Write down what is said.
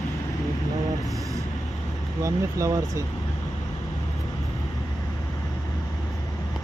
ఈ ఫ్లవర్స్, ఇవన్నీ ఫ్లవర్స్.